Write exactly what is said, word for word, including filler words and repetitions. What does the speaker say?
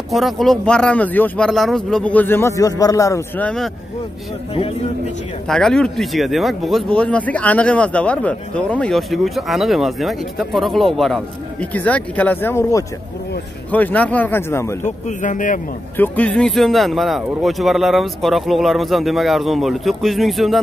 Qora quloq barramiz, yosh barralarimiz, bular bo'g'oz emas, yosh barralarimiz, shundaymi? Tagal yuribdi ichiga. Demak, bo'g'oz bo'g'oz emasligi aniq emasda baribir. To'g'rimi? Yoshligi uchun aniq emas. Demak, ikkita qora quloq barramiz. Ikkizak, ikkalasi ham urg'ochi. Urg'ochi. Xo'sh, narxlari qanchadan bo'ldi? to'qqiz yuzdan deyapman. to'qqiz yuz ming so'mdan mana urg'ochi barralarimiz, qora quloqlarimiz ham demak arzon bo'ldi. to'qqiz yuz ming so'mdan.